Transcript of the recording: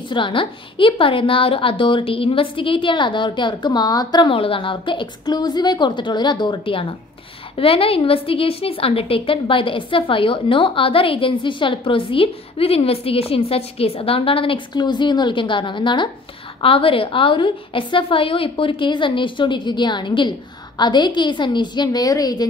ആണ് ഈ പറയുന്ന ആ ഒരു അതോറിറ്റി, ഇൻവെസ്റ്റിഗേറ്റ് ചെയ്യാനുള്ള അതോറിറ്റി അവർക്ക് മാത്രമുള്ളതാണ്. അവർക്ക് എക്സ്ക്ലൂസീവായി കൊടുത്തിട്ടുള്ള ഒരു അതോറിറ്റിയാണ്. When an investigation is undertaken by the SFIO, no other agency shall proceed with investigation in such case. അതുകൊണ്ടാണ് അതിനെ എക്സ്ക്ലൂസീവ് എന്ന് വിളിക്കാൻ കാരണം. എന്താണ്? അവർ ആ ഒരു SFIO ഇപ്പോൾ ഒരു കേസ് അന്വേഷിച്ചുകൊണ്ടിരിക്കുകയാണെങ്കിൽ അതേ കേസ് അന്വേഷിക്കാൻ വേറൊരു ഏജൻസി.